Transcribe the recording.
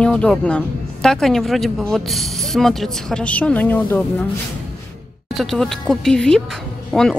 Неудобно. Так они вроде бы вот смотрятся хорошо, но неудобно. Этот вот Купи Вип, он